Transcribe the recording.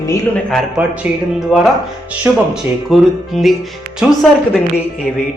నీళ్లను ఏర్పాటు చేయడం ద్వారా శుభం చేకూరుతుంది. చూశారు కదండి ఈ వీడియో.